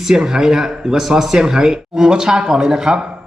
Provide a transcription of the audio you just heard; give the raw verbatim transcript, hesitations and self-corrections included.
เซี่ยงไฮ้นะฮะหรือว่าซอสเซี่ยงไฮ้ปรุงรสชาติก่อนเลยนะครับ